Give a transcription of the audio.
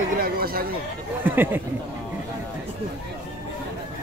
Ginagawa sa akin.